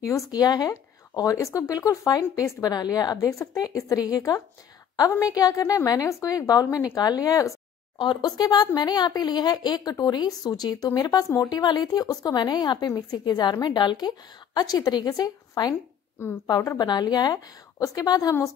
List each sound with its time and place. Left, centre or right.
0.0 s speech: left
3.2 s speech: left
8.0 s speech: left
16.7 s speech: left